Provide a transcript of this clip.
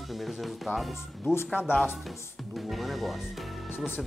Primeiros resultados dos cadastros do Google Meu Negócio. Se você